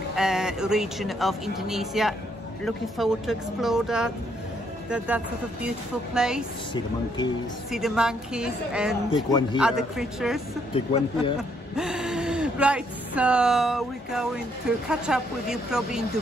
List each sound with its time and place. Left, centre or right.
0.1 s speech: centre
7.7 s speech: centre
9.1 s speech: centre
9.6 s speech: centre
10.7 s speech: centre
11.7 s speech: centre